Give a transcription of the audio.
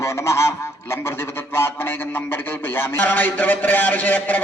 నమః. లంబృతితత్వాత్మనే గంధం పరికల్పయామి.